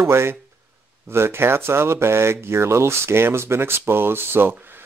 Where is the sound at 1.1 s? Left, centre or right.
Right.